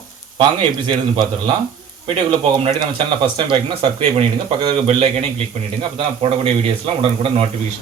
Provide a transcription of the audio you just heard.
வாங்க எப்படி செய்யறதுன்னு பார்த்துடலாம். வீடியோக்குள்ளே போக முன்னாடி நம்ம சேனலை ஃபஸ்ட் டைம் பார்க்கணும்னா சப்ஸ்கிரைப் பண்ணிவிடுங்க. பக்கத்தில் இருக்க பெல் ஐக்கனையும் கிளிக் பண்ணிவிடுங்க. அப்போ தான் போடக்கூடிய வீடியோஸ்லாம் உடனுக்குடன் நோட்டிஃபிகேஷன்.